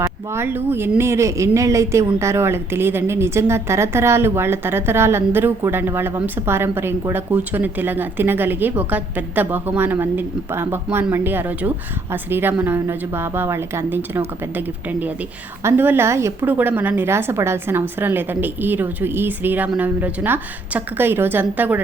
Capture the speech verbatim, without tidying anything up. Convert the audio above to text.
వాళ్ళు ఎన్ని ఎన్నేళ్ళైతే ఉంటారో వాళ్ళకి తెలియదండి. నిజంగా తరతరాలు వాళ్ళ తరతరాలందరూ కూడా అండి, వాళ్ళ వంశ పారంపర్యం కూడా కూర్చొని తినగ తినగలిగే ఒక పెద్ద బహుమానం అంది బహుమానం అండి ఆ రోజు. ఆ శ్రీరామనవమి రోజు బాబా వాళ్ళకి అందించిన ఒక పెద్ద గిఫ్ట్ అండి అది. అందువల్ల ఎప్పుడు కూడా మనం నిరాశపడాల్సిన అవసరం లేదండి. ఈ రోజు ఈ శ్రీరామనవమి రోజున చక్కగా ఈ రోజు అంతా కూడా.